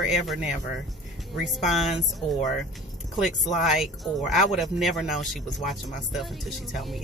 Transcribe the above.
Ever, never responds or clicks like, or I would have never known she was watching my stuff until she told me.